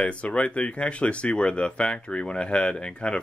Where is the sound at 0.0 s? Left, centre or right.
Centre.